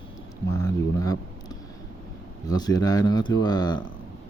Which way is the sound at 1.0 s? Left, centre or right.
Centre.